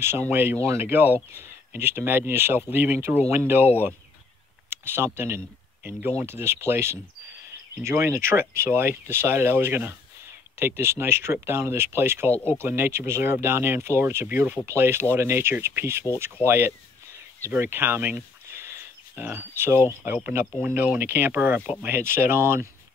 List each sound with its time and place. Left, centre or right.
0.3 s speech: right
0.7 s speech: right
5.9 s speech: right
6.1 s speech: right
14.7 s speech: right
20.6 s speech: right